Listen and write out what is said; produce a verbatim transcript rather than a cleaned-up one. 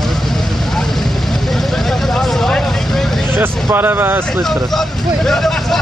šest padesát litr.